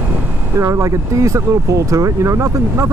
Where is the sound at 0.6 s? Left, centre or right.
Right.